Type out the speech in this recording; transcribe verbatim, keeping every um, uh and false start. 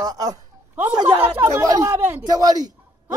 Omukoze ki omwana w'abende? Tewali.